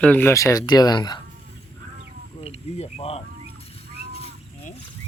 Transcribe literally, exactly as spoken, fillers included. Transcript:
শেষ দিয়ে দেন। দিয়ে।